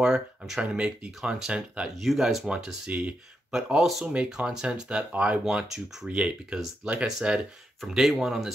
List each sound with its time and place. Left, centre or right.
0.0 s speech: centre
2.0 s speech: centre
2.2 s speech: centre
3.5 s speech: centre
4.0 s speech: centre